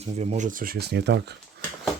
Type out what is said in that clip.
Mówię, może coś jest nie tak.